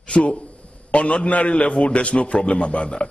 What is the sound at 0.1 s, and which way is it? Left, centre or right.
A man's voice, left.